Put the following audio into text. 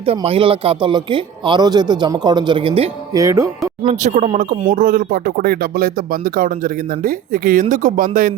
అయితే మహిళల ఖాతాల్లోకి ఆ రోజు అయితే జమ కావడం జరిగింది. 7 నుంచి కూడా మనకు 3 రోజుల పాటు కూడా ఈ డబ్బులు అయితే బంద్ కావడం జరిగిందండి. ఇక ఎందుకు బంద్ అయింది?